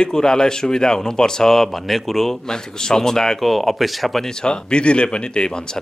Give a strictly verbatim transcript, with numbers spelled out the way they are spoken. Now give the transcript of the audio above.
कुरालाई सुविधा हुनुपर्छ भन्ने कुरो समुदायको अपेक्षा पनि छ, विधिले पनि त्यही भन्छ।